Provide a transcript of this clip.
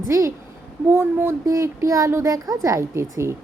যে বন মধ্যে একটি আলো দেখা যাইতেছে।